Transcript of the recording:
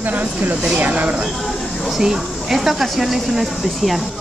McDonald's que lotería, la verdad. Sí, esta ocasión es una especial.